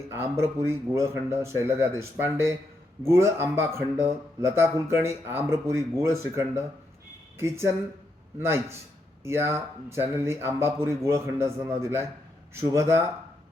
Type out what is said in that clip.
आम्रपुरी गुळखंड, शैलजा देशपांडे गुळ आंबाखंड, लता कुलकर्णी आम्रपुरी गुळ श्रीखंड, किचन नाईच या चॅनलनी आंबापुरी गुळखंडाचं नाव दिलं आहे. शुभदा.